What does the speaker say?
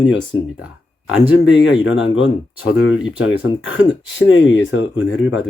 이었습니다. 앉은뱅이가 일어난 건 저들 입장에선 큰 신에 의해서 은혜를 받은